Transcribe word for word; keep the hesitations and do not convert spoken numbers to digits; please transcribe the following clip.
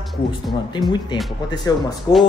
Custom, mano. Tem muito tempo. Aconteceu algumas coisas.